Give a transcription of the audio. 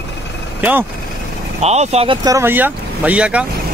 क्यों? आओ स्वागत करो भैया, भैया का।